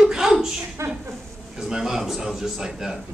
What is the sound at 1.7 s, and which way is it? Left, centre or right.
A man's voice, centre.